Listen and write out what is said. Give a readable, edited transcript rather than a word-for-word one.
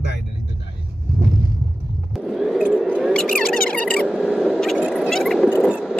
Dai, dai, dai.